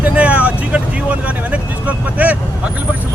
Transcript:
ఆ చీకటి జీవోని కానీ వెనక్కి తీసుకోకపోతే అఖిలపక్ష.